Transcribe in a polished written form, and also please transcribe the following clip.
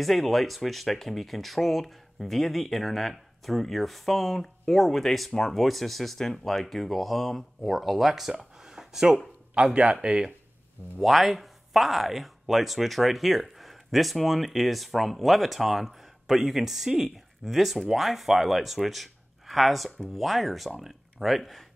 Is a light switch that can be controlled via the internet through your phone or with a smart voice assistant like Google Home or Alexa. So I've got a Wi-Fi light switch right here. This one is from Leviton, but you can see this Wi-Fi light switch has wires on it, right?